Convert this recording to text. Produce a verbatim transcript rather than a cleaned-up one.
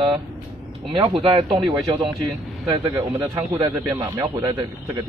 呃，我们苗圃在动力维修中心，在这个我们的仓库在这边嘛，苗圃在这个这个地。